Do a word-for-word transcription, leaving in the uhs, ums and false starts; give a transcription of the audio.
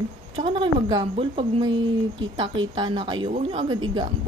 Tsaka na kayo mag-gamble pag may kita-kita na kayo. Huwag nyo agad i-gamble.